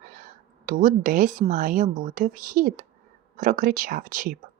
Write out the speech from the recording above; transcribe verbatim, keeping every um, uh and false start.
Тут десь має бути вхід, прокричав Чіп.